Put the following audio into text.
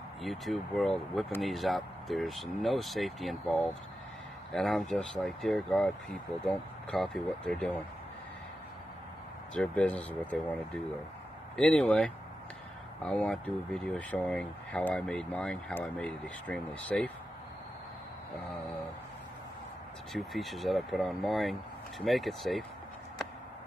YouTube world whipping these up. There's no safety involved. And I'm just like, dear God, people, don't copy what they're doing. It's their business, what they want to do, though. Anyway, I want to do a video showing how I made mine, how I made it extremely safe. The two features that I put on mine to make it safe.